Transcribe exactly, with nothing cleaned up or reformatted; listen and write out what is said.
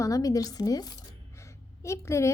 Kullanabilirsiniz. İpleri.